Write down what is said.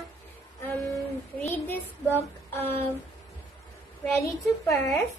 Read this book of Ready to Birth.